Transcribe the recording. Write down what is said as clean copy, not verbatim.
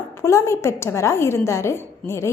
புலமை பெற்றவராக இருந்தார். நிறைய.